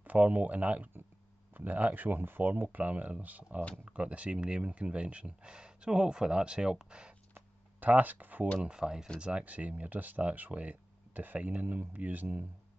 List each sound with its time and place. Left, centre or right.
0.0 s speech: right
7.8 s speech: right
8.6 s speech: centre
9.2 s speech: right